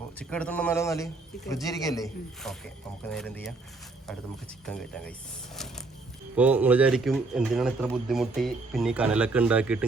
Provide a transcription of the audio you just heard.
Chicken എടുത്തുണ്ടെന്നാലോ? എന്നാൽ fridge ഇരിക്കല്ലേ? Okay, നമുക്ക് നേരെ എന്ത് ചെയ്യാം, അടുത്ത് നമുക്ക് ചിക്കൻ കയറ്റാം ഗൈസ്. ഇപ്പോൾ നിങ്ങൾ വിചാരിക്കും എന്തിനാണ് ഇത്ര ബുദ്ധിമുട്ടി പിന്നെ ഈ കനലൊക്കെ ഉണ്ടാക്കിയിട്ട്.